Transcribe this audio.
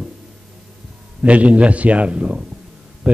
Nel ringraziarlo.